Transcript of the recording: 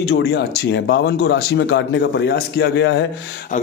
जोड़ियां अच्छी हैं। 52 को राशि में काटने का प्रयास किया गया है।